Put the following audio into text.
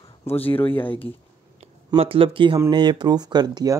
वो ज़ीरो ही आएगी। मतलब कि हमने ये प्रूफ कर दिया।